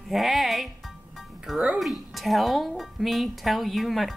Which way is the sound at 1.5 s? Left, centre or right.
Centre.